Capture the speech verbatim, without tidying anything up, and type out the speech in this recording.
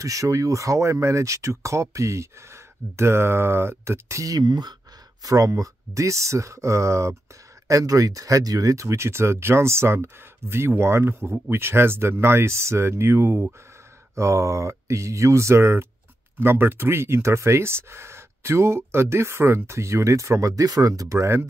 To show you how I managed to copy the, the theme from this uh, Android head unit, which is a Junsun V one, which has the nice uh, new uh, user number three interface, to a different unit from a different brand.